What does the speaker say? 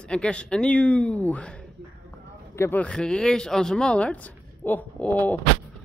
En kerst en nieuw. Ik heb een gerees aan zijn malhart. Oh, oh.